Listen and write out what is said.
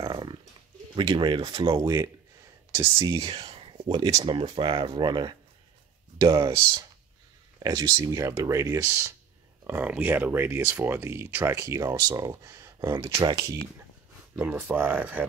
We're getting ready to flow it to see what its number 5 runner does. As you see, we have the radius. We had a radius for the Trackheat also. The Trackheat number 5 had